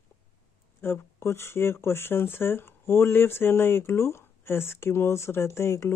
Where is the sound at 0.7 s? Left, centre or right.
Left.